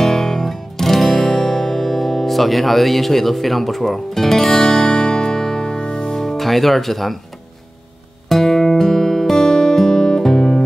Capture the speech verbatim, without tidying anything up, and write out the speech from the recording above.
扫弦啥的音色也都非常不错。弹一段指弹。